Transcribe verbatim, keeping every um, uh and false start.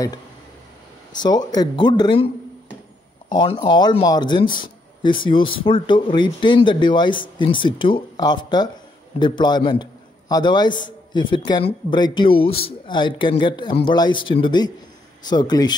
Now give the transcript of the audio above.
So a good rim on all margins is useful to retain the device in situ after deployment. Otherwise, if it can break loose, it can get embolized into the circulation.